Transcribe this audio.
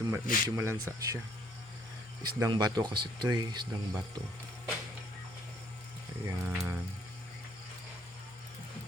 Medyo malansa siya. Isdang bato kasi ito eh. Isdang bato. Ayan.